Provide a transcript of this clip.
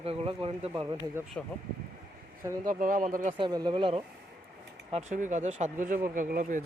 বোরকাগুলো করে নিতে পারবেন হিজাব সহ। সেটা কিন্তু আপনারা আমাদের কাছে অ্যাভেলেবেল আরও কারচুপি কাজের 7 গজের বোরকাগুলো পেয়ে।